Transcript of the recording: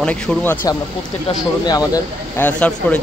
অনেক শোরুম আছে, আমরা প্রত্যেকটা শোরুমে আমাদের সার্ভ করে।